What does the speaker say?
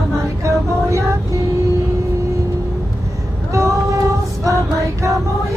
Majka moja ty, Gospa majka moja.